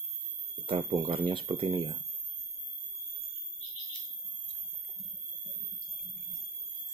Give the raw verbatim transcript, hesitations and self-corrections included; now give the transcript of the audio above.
Kita bongkarnya seperti ini ya.